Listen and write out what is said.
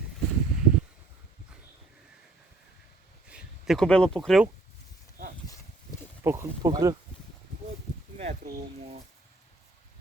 Ти кобилу покрив? Покрив. По метровому.